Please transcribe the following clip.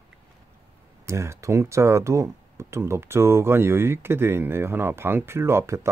네, 동자도 좀 넓적한 여유 있게 되어 있네요. 하나 방필로 앞에 딱.